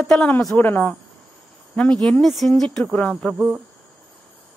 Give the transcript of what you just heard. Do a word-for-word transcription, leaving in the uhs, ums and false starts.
நம்ம சூடணும். நம்ம என்ன செஞ்சிட்ருக்குறோம் பிரபு?